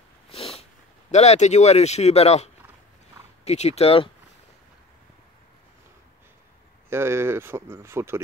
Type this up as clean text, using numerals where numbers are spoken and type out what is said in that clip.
De lehet egy jó erős hűber a kicsitől. Ja, futuri.